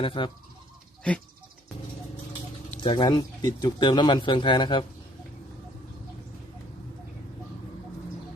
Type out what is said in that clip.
นะครับ จากนั้นปิดจุกเติมน้ำมันเฟืองท้ายนะครับ